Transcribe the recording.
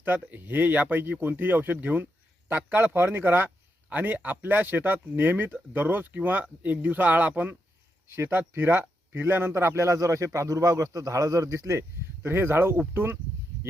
हे यापैकी कोणतेही औषध घेऊन तात्काळ फवारणी करा आणि आपल्या शेतात नियमित दररोज किंवा एक दिवसाआड आपण शेतात फिरा. फिरल्यानंतर आपल्याला जर असे प्रादुर्भावग्रस्त झाडं जर दिसले तर हे झाडं उपटून.